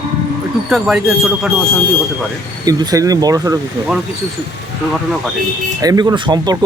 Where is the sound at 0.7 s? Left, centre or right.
Centre.